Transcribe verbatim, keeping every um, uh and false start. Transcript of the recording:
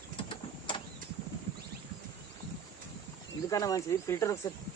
ఎందుకన్నా మంచిది ఫిల్టర్ ఒకసారి.